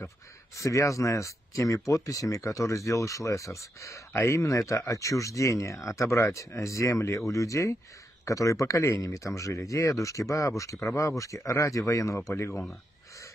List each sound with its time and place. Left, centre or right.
0.6 s speech: left